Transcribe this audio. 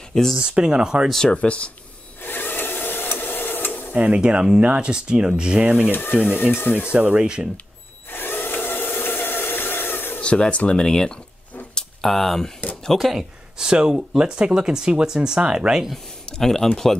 This is spinning on a hard surface. And again, I'm not just, jamming it, doing the instant acceleration. So that's limiting it. Okay, so let's take a look and see what's inside, right? I'm going to unplug.